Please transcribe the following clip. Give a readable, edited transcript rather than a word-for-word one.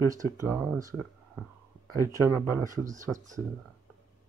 Queste cose è già una bella soddisfazione.